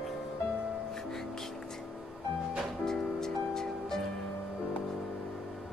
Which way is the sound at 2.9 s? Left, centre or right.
Centre.